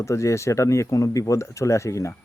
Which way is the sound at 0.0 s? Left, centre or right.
Left.